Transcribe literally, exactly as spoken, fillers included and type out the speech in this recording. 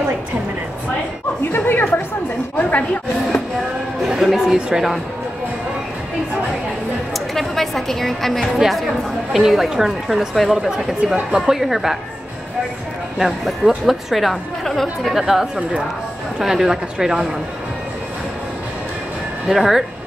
Like ten minutes. What? You can put your first ones in. We're ready. Let me see you straight on. Can I put my second earring? I my first Yeah. earring on. Can you like turn turn this way a little bit so I can see both? Pull your hair back. No, like look, look straight on. I don't know what to do. That, that's what I'm doing. I'm trying to do like a straight on one. Did it hurt?